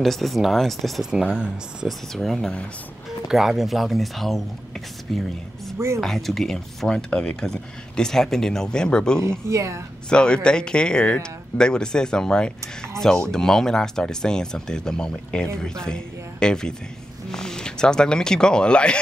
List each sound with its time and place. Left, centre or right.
0.0 s speech: centre
1.1 s speech: centre
1.9 s speech: centre
3.3 s speech: centre
9.5 s speech: right
10.0 s speech: centre